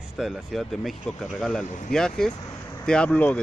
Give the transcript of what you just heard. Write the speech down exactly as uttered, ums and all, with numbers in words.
De la Ciudad de México que regala los viajes. Te hablo de